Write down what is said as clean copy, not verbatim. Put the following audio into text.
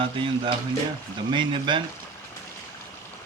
Natin yung dahon niya. The main event.